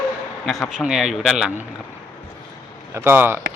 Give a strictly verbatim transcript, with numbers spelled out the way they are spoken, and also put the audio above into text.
นะครับ ช่องแอร์อยู่ด้านหลังนะครับ แล้วก็